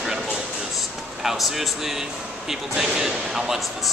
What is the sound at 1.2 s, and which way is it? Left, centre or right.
Speech, centre.